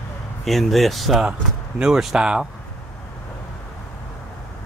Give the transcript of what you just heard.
In this newer style.